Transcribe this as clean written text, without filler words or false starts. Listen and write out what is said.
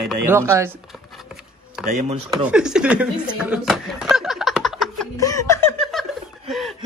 Diamond, Duha ka diamond screw.